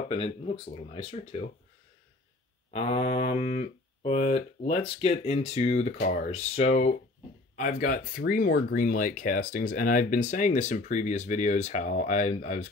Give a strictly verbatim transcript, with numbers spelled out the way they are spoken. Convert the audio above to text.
And it looks a little nicer too. Um, but let's get into the cars. So I've got three more Greenlight castings, and I've been saying this in previous videos how I, I was